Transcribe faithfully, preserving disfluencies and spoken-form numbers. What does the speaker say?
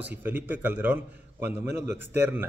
Y Felipe Calderón cuando menos lo externa.